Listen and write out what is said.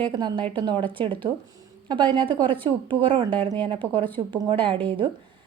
നന്നായിട്ടൊന്ന് ഉടച്ചെടുത്തു. അപ്പോൾ അതിനകത്ത് കുറച്ച് ഉപ്പ് കുറവുണ്ടായിരുന്നു. ഞാനപ്പോൾ കുറച്ച് ഉപ്പും കൂടെ ആഡ് ചെയ്തു.